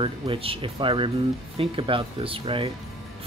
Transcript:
Which, if I think about this right,